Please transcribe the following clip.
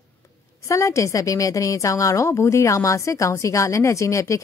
ဆက်လက်တင်ဆက်ပေးမယ့်သတင်းအကြောင်းကတော့ ဘူးသီးတောင်မှာ စစ်ကောင်စီက လက်နက်ကြီးနဲ့ပစ်